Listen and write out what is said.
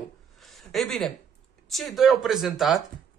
Ei bine, cei doi au prezentat.